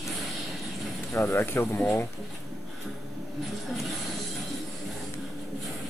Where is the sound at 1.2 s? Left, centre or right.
Left.